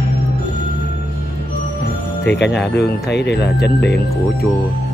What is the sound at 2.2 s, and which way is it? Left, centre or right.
Speech, left.